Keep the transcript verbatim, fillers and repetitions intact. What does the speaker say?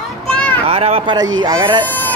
Ahora vas para allí, agarra.